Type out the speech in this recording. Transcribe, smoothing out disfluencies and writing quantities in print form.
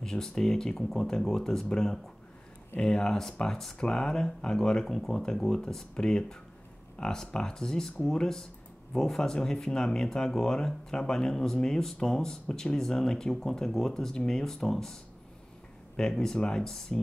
Ajustei aqui com conta-gotas branco as partes claras, agora com conta-gotas preto as partes escuras. Vou fazer o refinamento agora, trabalhando nos meios tons, utilizando aqui o conta-gotas de meios tons. Pego o slide.